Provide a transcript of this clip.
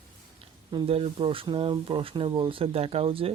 আমাদের প্রশ্নে বলছে দেখাও যে।